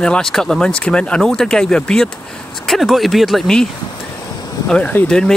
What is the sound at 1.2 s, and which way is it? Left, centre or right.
Speech, centre.